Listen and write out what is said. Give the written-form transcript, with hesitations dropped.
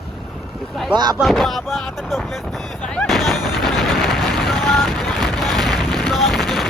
बाबा बाबा, आता टोकलेस.